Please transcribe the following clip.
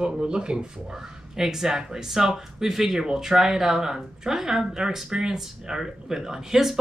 What we're looking for. Exactly. So we figure we'll try it out on, try our experience on his